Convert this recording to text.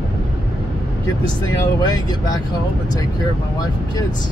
Get this thing out of the way and get back home and take care of my wife and kids.